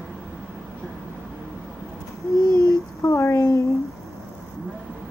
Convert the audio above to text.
It's pouring.